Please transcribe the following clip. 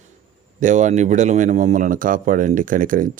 దేవా, నీ బిడలమైన మమ్మలను కాపాడండి, కనికరించి.